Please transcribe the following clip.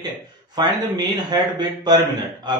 ठीक है, find the mean heart beat per minute.